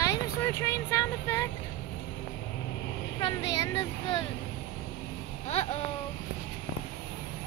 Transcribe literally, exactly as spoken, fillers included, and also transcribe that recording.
Dinosaur train sound effect from the end of the... Uh-oh.